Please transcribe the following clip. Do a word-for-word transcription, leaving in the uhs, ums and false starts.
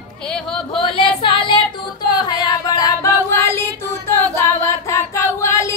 हे हो भोले साले तू तो है बड़ा बवाली, तू तो गावा था कव्वाली।